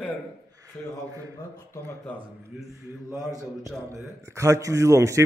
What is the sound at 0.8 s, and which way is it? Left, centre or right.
Speech, centre.